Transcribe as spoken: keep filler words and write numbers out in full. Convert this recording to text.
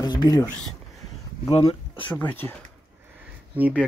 Разберешься. Главное, чтобы эти не бегали.